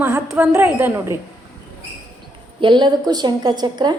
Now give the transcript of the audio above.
ಮಹತ್ವ ಅಂದ್ರೆ ಇದೆ ನೋಡ್ರಿ, ಎಲ್ಲದಕ್ಕೂ ಶಂಖಚಕ್ರ.